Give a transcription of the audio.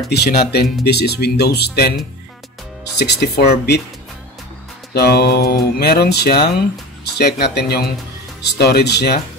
Partition natin. This is Windows 10 64-bit. So, meron siyang, check natin yung storage niya.